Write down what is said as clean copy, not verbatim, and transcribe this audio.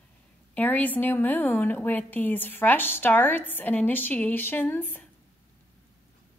Aries new moon with these fresh starts and initiations.